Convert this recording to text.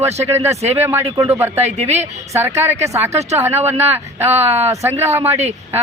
ವರ್ಷಗಳಿಂದ ಸೇವೆ ಮಾಡಿಕೊಂಡು ಬರ್ತಾ ಇದ್ದೀವಿ. ಸರ್ಕಾರಕ್ಕೆ ಸಾಕಷ್ಟು ಹಣವನ್ನು ಸಂಗ್ರಹ ಮಾಡಿ.